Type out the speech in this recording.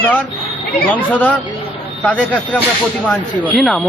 বংশধর, তাদের কাছ থেকে আমরা প্রতিমা আনছি। কি নাম?